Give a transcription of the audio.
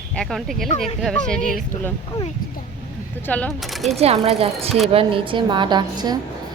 অ্যাকাউন্টে গেলে দেখতে পাবে সেই রিলসগুলো। তো চলো, এই যে আমরা যাচ্ছি এবার নিচে, মা ডাকছে।